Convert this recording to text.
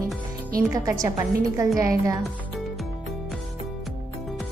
इनका कच्चापन भी निकल जाएगा।